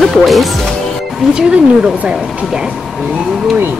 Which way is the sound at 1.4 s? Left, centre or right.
Centre.